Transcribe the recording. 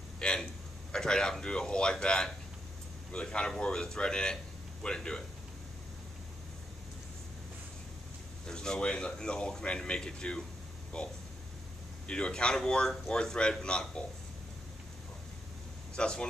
And I tried to have them do a hole like that with a counterbore with a thread in it, wouldn't do it. There's no way in the hole command to make it do both. You do a counterbore or a thread, but not both. So that's one.